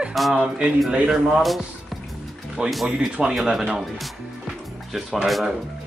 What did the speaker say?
Any later models? Or you do 2011 only? Just 2011?